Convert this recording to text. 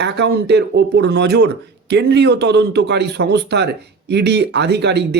অ্যাকাউন্টের ওপর নজর কেন্দ্রীয় তদন্তকারী সংস্থার ইডি আধিকারিকদের।